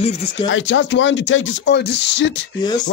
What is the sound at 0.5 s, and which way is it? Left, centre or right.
Speech, left.